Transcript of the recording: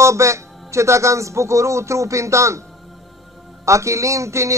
Rrobe që ta kanë zbukuru trupin tand? A ki lind ti një.